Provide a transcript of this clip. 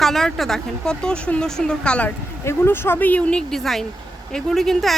কালারটা দেখেন কত সুন্দর সুন্দর কালার, এগুলো সবই ইউনিক ডিজাইন, এগুলো কিন্তু।